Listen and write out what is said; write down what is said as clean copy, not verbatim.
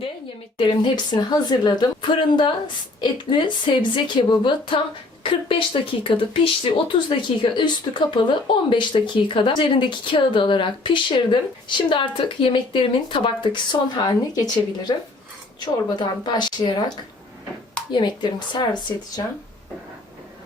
Yemeklerimin hepsini hazırladım. Fırında etli sebze kebabı tam 45 dakikada pişti. 30 dakika üstü kapalı, 15 dakikada üzerindeki kağıdı alarak pişirdim. Şimdi artık yemeklerimin tabaktaki son haline geçebilirim. Çorbadan başlayarak yemeklerimi servis edeceğim.